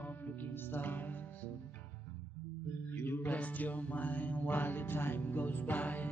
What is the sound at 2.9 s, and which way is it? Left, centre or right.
Mantra, left.